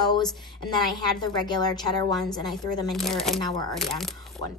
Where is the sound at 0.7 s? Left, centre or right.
Centre.